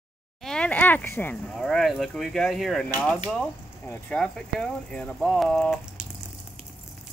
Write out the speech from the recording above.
And action. All right, look what we've got here. A nozzle and a traffic cone and a ball.